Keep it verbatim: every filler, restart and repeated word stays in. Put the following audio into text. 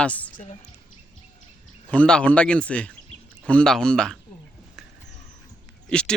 Honda Honda কিনছে, Honda Honda.